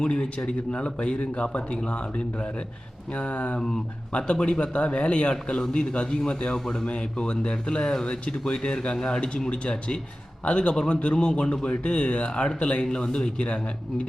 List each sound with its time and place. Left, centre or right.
0.0 s speech: left
6.8 s speech: left